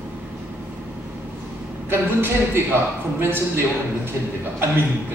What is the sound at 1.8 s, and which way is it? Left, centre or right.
Speech, right.